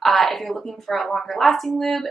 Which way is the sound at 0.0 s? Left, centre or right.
Centre.